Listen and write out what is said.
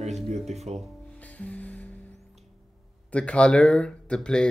Is beautiful. The color, the play.